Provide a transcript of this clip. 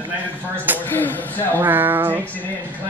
Wow.